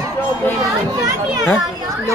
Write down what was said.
हैं?